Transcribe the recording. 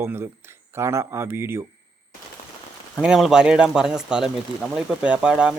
പോകുന്നത്. കാണാം ആ വീഡിയോ. അങ്ങനെ നമ്മൾ വലയിടാൻ പറഞ്ഞ സ്ഥലം എത്തി. നമ്മളിപ്പോൾ പേപ്പാറ ഡാമിന്.